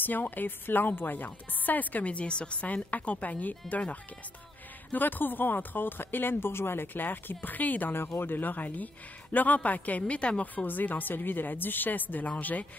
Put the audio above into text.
Est flamboyante, 16 comédiens sur scène accompagnés d'un orchestre. Nous retrouverons entre autres Hélène Bourgeois-Leclerc qui brille dans le rôle de Lauralie, Laurent Paquin métamorphosé dans celui de la Duchesse de Langeais.